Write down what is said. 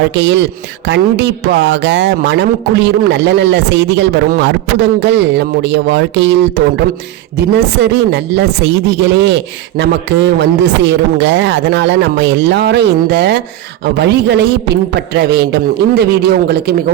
வாழ்க்கையில் கண்டிப்பாக மனம் குளிரும் நல்ல நல்ல செய்திகள் வரும், அற்புதங்கள் நம்முடைய வாழ்க்கையில் தோன்றும். தினசரி நல்ல செய்திகளே நமக்கு வந்து சேருங்க. அதனால் நம்ம எல்லாரும் இந்த வழிகளை பின்பற்ற வேண்டும். இந்த வீடியோ உங்களுக்கு மிகவும்